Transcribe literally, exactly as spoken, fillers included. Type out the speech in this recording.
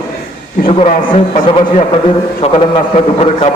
কিছু করা আছে। পাশাপাশি আপনাদের সকালের নাস্তা, দুপুরের খাবার।